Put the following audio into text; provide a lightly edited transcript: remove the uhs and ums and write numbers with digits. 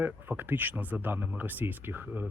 Фактично, за даними російських